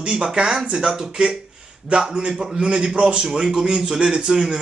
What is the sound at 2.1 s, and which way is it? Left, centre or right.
Speech, right.